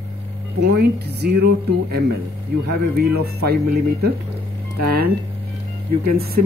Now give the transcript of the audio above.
0.02 ml. You have a wheel of 5 millimeter and you can